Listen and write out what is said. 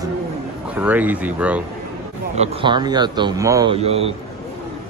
Crazy, bro. A Carmi at the mall, yo.